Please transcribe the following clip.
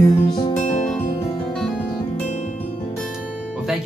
Well, thank